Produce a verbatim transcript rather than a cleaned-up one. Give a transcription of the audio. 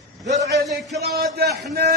درع الكراد إحنا.